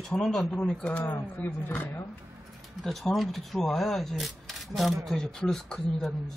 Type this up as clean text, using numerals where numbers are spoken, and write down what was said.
전원도 안 들어오니까 그게 문제네요. 일단 전원부터 들어와야 이제 그 다음부터 이제 blue screen이라든지.